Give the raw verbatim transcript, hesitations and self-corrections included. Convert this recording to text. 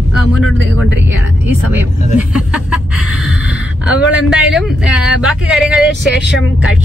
മുന്നോട്ട് നീങ്ങിക്കൊണ്ടിരിക്കുകയാണ് ഈ സമയം. അപ്പോൾ എന്തായാലും ബാക്കി കാര്യങ്ങൾ ശേഷം.